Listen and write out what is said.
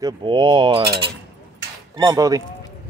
Good boy. Come on, Bodhi.